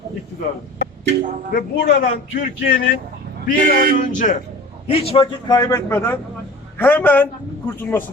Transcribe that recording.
iktidarı. Ve buradan Türkiye'nin bir an önce hiç vakit kaybetmeden hemen kurtulması.